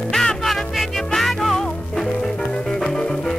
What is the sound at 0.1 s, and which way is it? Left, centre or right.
Music, centre.